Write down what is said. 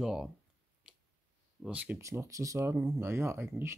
Ja, was gibt's noch zu sagen? Naja, eigentlich